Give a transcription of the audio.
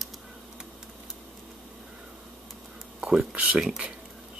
Quick sync.